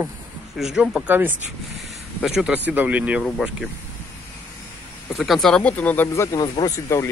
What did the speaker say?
И ждем, пока начнет расти давление в рубашке. После конца работы надо обязательно сбросить давление.